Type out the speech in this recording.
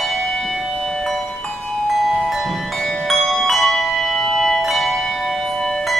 (no speech)